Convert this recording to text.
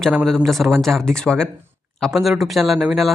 चॅनलमध्ये तुमच्या सर्वांचे हार्दिक स्वागत. आपण जर यूट्यूब चॅनलला नवीन आला.